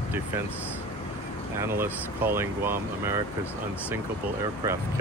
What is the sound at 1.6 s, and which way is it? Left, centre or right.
Speech, centre.